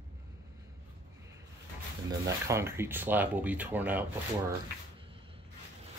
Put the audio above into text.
And then that concrete slab will be torn out before.